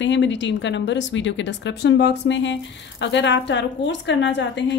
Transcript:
हैं। मेरी टीम का नंबर उस वीडियो के डिस्क्रिप्शन बॉक्स में है। अगर आप टैरो कोर्स करना चाहते हैं।